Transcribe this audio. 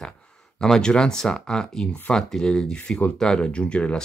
La maggioranza ha infatti delle difficoltà a raggiungere la